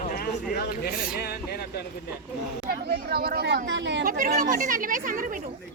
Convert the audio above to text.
కొబ్బరి కూడా కొట్టి దాంట్లో వేసి అందరూ పెట్టు.